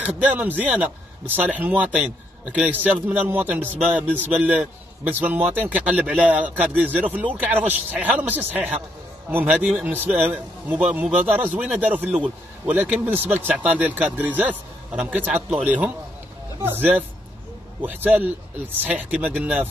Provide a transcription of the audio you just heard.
خدامه مزيانه لصالح المواطن، كيستافد منها المواطن. بالنسبة للمواطن كيقلب على carte grise ديالو في الأول، كيعرف واش صحيحه ولا ماشي صحيحه. المهم هذه بالنسبة مبادرة زوينة داروا في الأول، ولكن بالنسبة للتعطال ديال ال carte grise ات راهم كيتعطلوا عليهم بزاف، وحتى التصحيح كما قلنا.